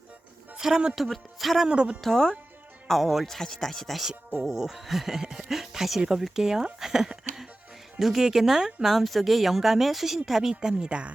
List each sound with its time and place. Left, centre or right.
0.5 s a woman's voice: centre
0.9 s speech: centre
1.6 s speech: centre
2.0 s speech: centre
4.1 s speech: centre
6.7 s a sound: centre
7.9 s speech: centre